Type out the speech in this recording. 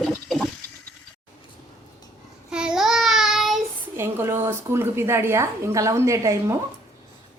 Hello guys. ಎಂಕುಲು ಸ್ಕೂಲ್ಗೆ ಪಿದಾಡಿಯ, ಎಂಕಲ ಒಂದೇ ಟೈಮು.